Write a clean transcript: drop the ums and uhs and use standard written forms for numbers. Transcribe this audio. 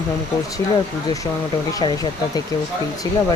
Home করছিল। আর পুজোর সময় মোটামুটি 7:30 থেকেও ফ্রি ছিল, আবার।